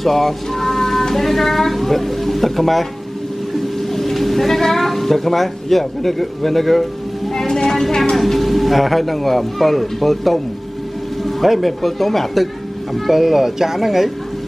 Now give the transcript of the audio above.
Sauce. Vinegar. ទឹកខ្មេះ Vinegar. ទឹកខ្មេះ Yeah, vinegar, vinegar. And then tamarind. ហើយនឹងអំពិលទុំហើយមិនអំពិលទុំអាទឹកអំពិលចាក់ហ្នឹងអី។